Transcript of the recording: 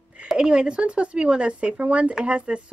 Anyway, this one's supposed to be one of those safer ones. It has this